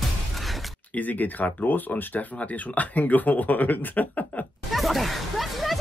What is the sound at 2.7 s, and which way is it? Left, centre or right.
Speech, left.